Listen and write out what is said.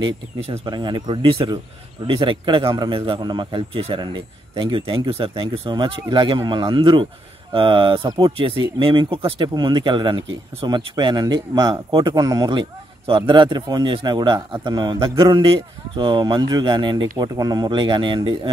Technicians పరంగా కానీ, producer ఎక్కడ కాంప్రమైజ్ కాకుండా మాకు హెల్ప్ చేశారండి. Thank you sir, thank you so much. ఇలాగే మమ్మల్ని అందరూ సపోర్ట్ చేసి మేము ఇంకొక స్టెప్ ముందుకెళ్ళడానికి. సో మర్చిపోయానండి, మా కోటకొండ మురళి. సో అర్ధరాత్రి ఫోన్ చేసినా కూడా అతను దగ్గరుండి, సో మంజు కానివ్వండి, కోటకొండ మురళి కానివ్వండి,